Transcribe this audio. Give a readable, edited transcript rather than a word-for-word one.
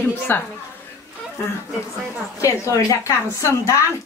Yumsak. Te ölä karısından.